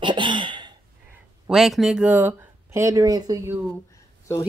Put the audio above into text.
Whack nigga pandering to you so